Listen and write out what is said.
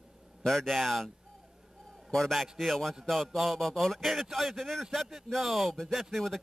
Third down. Quarterback Steele wants to throw. Is it intercepted? No. Bezetsny with a